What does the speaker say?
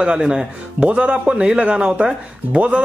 लगा लेना है। बहुत ज्यादा आपको नहीं लगाना होता है, बहुत ज्यादा।